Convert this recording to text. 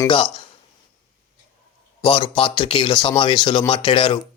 వారు పాత్రికేయుల సమావేశంలో మాట్లాడారు.